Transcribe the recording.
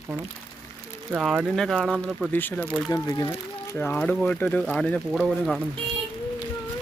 പോകണം. ഒരു ആടിനെ കാണാമെന്നുള്ള പ്രതീക്ഷയിലാണ് പോയിക്കൊണ്ടിരിക്കുന്നത്. പക്ഷേ ആട് പോയിട്ടൊരു ആടിനെ കൂടെ പോലും കാണുന്നില്ല.